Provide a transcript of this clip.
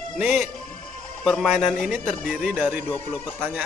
Ini permainan ini terdiri dari 20 pertanyaan.